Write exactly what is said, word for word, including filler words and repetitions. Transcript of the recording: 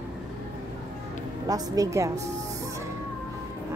Las Vegas.